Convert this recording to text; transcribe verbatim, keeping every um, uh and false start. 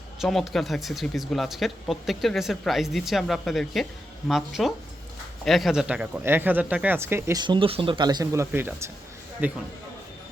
চমৎকার থাকছে থ্রি পিসগুলো আজকের। প্রত্যেকটা ড্রেসের প্রাইস দিচ্ছি আমরা আপনাদেরকে মাত্র এক হাজার টাকা করে। এক হাজার টাকায় আজকে এই সুন্দর সুন্দর কালেকশনগুলো পেয়ে যাচ্ছেন। দেখুন।